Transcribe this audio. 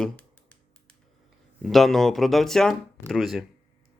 Даного продавця, друзі.